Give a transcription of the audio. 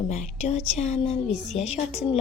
Back to our channel Vizya Shorts and.